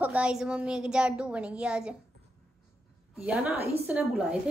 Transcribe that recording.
Guys, mummy एक जाडू बन गई आज। या ना इसने बुलाए थे।